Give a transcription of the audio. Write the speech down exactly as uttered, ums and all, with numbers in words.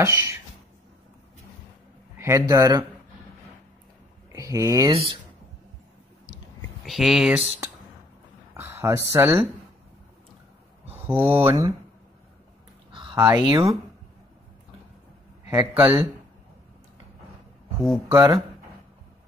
Heather, haze, haste, hustle, hone, hive, heckle, hooker.